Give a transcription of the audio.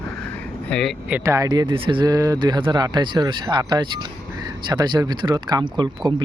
এটা আইডিয়া দিছে যে 2028-ৰ 28-27ৰ ভিতৰত কাম কমপ্লিট।